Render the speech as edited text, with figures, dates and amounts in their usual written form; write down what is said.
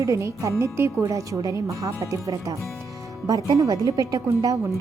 కన్నెత్తి కూడా చూడని మహాపతివ్రత. భర్తను వదిలిపెట్టకుండా ఉండే.